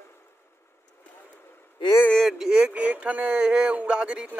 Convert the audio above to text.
एक ठन हे उड़ा के रीत ना।